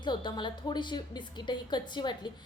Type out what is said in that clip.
होतं, मला थोडीशी बिस्किटं ही कच्ची वाटली.